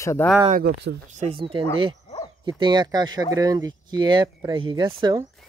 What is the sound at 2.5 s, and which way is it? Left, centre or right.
Speech, right.